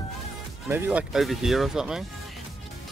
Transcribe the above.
Maybe like over here or something.